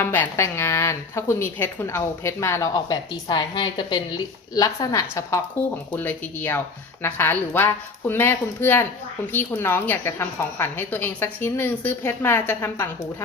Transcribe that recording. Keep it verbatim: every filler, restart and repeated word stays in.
ำแหวนแต่งงาน ถ้าคุณมีเพชรคุณเอาเพชรมาเราออกแบบดีไซน์ให้จะเป็นลักษณะเฉพาะคู่ของคุณเลยทีเดียวนะคะ หรือว่าคุณแม่คุณเพื่อน คุณพี่คุณน้องอยากจะทำของขวัญให้ตัวเองสักชิ้นหนึ่งซื้อเพชรมาจะทำต่างหูทำ